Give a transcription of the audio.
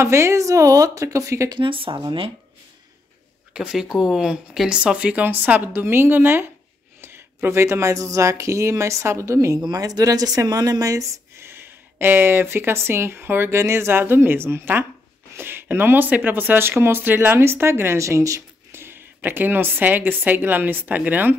Uma vez ou outra que eu fico aqui na sala, né? Porque eu fico... Porque eles só ficam sábado e domingo, né? Aproveita mais usar aqui, mais sábado e domingo. Mas durante a semana é mais... fica assim, organizado mesmo, tá? Eu não mostrei pra vocês, acho que eu mostrei lá no Instagram, gente. Pra quem não segue, segue lá no Instagram.